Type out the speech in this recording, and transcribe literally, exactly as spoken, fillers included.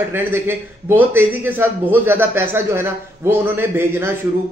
Trend देखें, बहुत तेजी के साथ बहुत ज्यादा पैसा जो है ना वो उन्होंने भेजना शुरू।